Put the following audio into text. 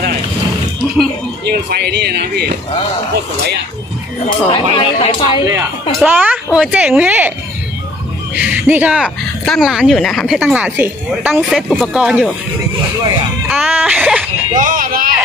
นี่มันไฟนี่นะพี่โคตรสวยอ่ะ ไฟเลยอ่ะ เหรอโอ้เจ๋งพี่ นี่ก็ตั้งร้านอยู่นะคะไม่ใช่ตั้งร้านสิ ตั้งเซตอุปกรณ์อยู่